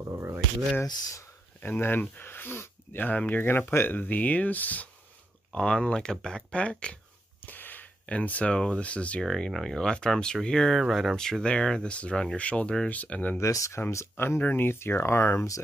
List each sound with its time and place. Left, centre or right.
0.2 s a sound: right
1.6 s speech: left
3.1 s speech: left
5.5 s speech: centre
7.4 s a sound: left
8.2 s speech: left
8.5 s speech: centre
9.2 s speech: centre
9.8 s speech: centre
10.7 s speech: centre
11.1 s speech: centre; by 13.4 s left
13.4 s speech: left
14.1 s speech: left